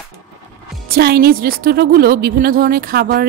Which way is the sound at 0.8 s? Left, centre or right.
Right.